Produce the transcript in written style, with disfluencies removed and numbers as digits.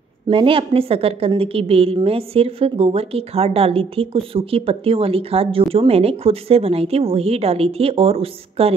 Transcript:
मैंने अपने शकरकंद की बेल में सिर्फ गोबर की खाद डाली थी, कुछ सूखी पत्तियों वाली खाद जो मैंने खुद से बनाई थी वही डाली थी और उसका।